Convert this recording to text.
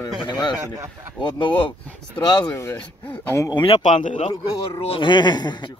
Понимаешь, у них у одного стразы, блядь, А у меня панда, да? у другого роза.